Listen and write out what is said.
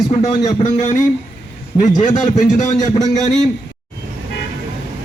తీసుకుంటామని చెప్పడం కానీ, మీ జీతాలు పెంచుతామని చెప్పడం కానీ.